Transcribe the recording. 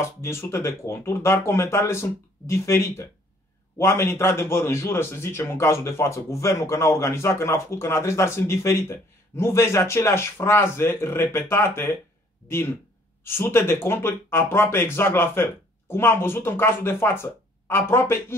Din sute de conturi, dar comentariile sunt diferite. Oamenii, într-adevăr, înjură, să zicem, în cazul de față, guvernul, că n-a organizat, că n-a făcut, că n-a adres, dar sunt diferite. Nu vezi aceleași fraze repetate din sute de conturi aproape exact la fel. Cum am văzut în cazul de față. Aproape.